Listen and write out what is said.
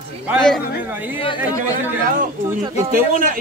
Vaya, ahí es Usted una.